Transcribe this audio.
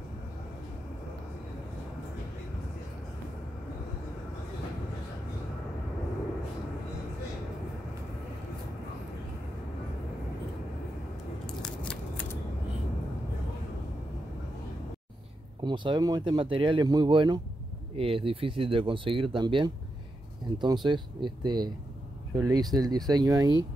Como sabemos, este material es muy bueno, es difícil de conseguir también. Entonces, yo le hice el diseño ahí.